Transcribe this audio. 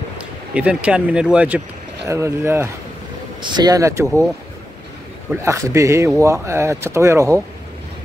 إذن كان من الواجب صيانته والأخذ به وتطويره.